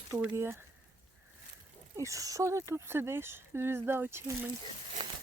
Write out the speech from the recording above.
Студія. І що ти тут сидиш, звізда очей моїх?